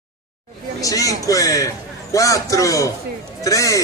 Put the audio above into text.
5, 4, 3.